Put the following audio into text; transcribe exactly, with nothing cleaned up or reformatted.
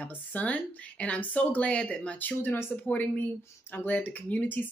Have a son, and I'm so glad that my children are supporting me. I'm glad the community